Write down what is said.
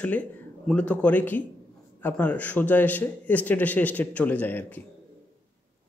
আসলে মূলত করে কি, আপনার সোজা এসে স্ট্রেট এসে স্ট্রেট চলে যায় আর কি।